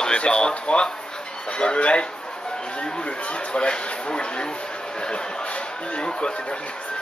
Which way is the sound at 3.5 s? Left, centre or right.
Left.